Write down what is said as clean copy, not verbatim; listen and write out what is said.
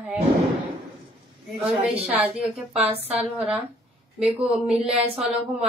है और मेरी शादी होके 5 साल हो रहा। मेरे को मिलने ऐसा वालों को।